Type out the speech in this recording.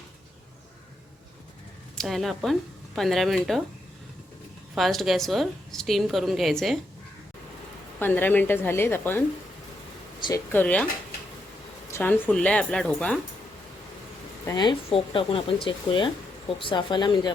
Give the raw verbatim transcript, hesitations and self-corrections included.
त्याला आपण पंधरा मिनटं फास्ट गॅसवर स्टीम करून घ्यायचे. पंधरा मिनटं झालेत, आपण चेक करूया. छान फुलला आहे आपला ढोकळा. हे फोक टाकून आपण चेक करूया. फोक साफ आला म्हणजे.